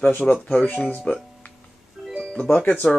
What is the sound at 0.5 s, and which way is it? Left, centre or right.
Speech, left.